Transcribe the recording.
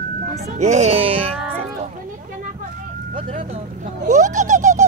Yay!